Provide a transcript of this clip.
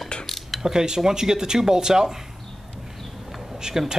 Okay, so once you get the two bolts out, just going to